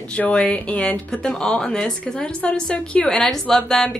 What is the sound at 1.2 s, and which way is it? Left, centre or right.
A woman's voice, centre.